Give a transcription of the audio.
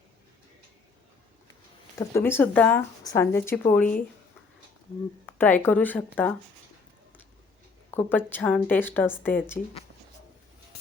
तर तुम्हीसुद्धा सांज्याची पोळी ट्राय करू शकता, खूपच छान टेस्ट असते याची.